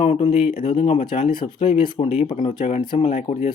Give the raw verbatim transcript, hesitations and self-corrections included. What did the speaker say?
ఉంటుంది. అదేవిధంగా మా ఛానల్ని సబ్స్క్రైబ్ చేసుకోండి. పక్కన వచ్చే గంట సింబల్ యాక్టివేట్.